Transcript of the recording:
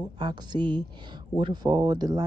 Oxy Waterfall Delight.